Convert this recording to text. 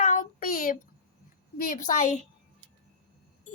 เราบีบใส่